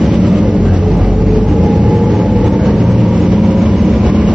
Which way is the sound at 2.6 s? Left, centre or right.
Right.